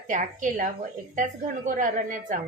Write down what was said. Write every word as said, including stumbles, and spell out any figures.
त्याग केला व एकटाच घनघोर अरण्यात जाऊन.